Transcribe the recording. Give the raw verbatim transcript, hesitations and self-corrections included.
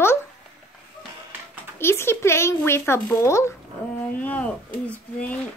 Is he playing with a ball? Uh, no, he's playing.